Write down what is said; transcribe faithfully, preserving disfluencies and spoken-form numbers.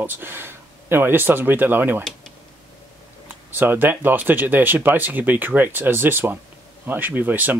Anyway, this doesn't read that low anyway. So that last digit there should basically be correct as this one. Well, that should be very similar.